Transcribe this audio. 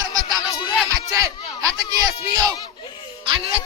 মধ্যে আমরা শুনে মারছে হাতে কি এসপিও? আইনের।